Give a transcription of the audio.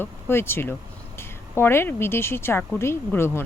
হয়েছিল। পরের বিদেশি চাকুরি গ্রহণ।